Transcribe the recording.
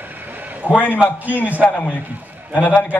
Kuweni makini sana mwenyekiti, na nadhani.